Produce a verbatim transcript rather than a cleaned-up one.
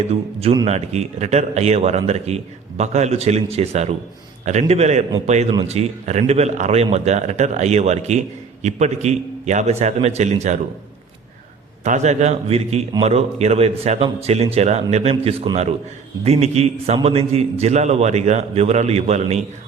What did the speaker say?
ఐదు జూన్ నాటికి రిటైర్ అయ్యే వారందరికీ బకాయిలు చెల్లించేశారు. రెండు వేల ముప్పై ఐదు నుంచి రెండు వేల అరవై మధ్య రిటైర్ అయ్యే వారికి ఇప్పటికీ యాభై శాతమే చెల్లించారు. తాజాగా వీరికి మరో ఇరవై ఐదు శాతం చెల్లించేలా నిర్ణయం తీసుకున్నారు. దీనికి సంబంధించి జిల్లాల వారీగా వివరాలు ఇవ్వాలని.